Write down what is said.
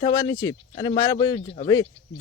થવાની છે. અને મારા ભાઈ, હવે.